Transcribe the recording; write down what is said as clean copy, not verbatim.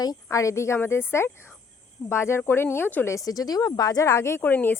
আর এদিকে আমাদের স্যার বাজার করে নিয়েও চলে এসেছে, যদিও বা বাজার আগেই করে নিয়ে।